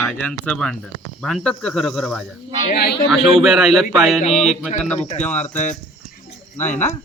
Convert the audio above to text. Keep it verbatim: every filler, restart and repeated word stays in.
भाज्यांचं भांडण. भांडतात का खरं खरं भाज्या? अशा उभ्या राहिल्यात पायाने, एकमेकांना बुक्क्या मारतायत, नाही ना?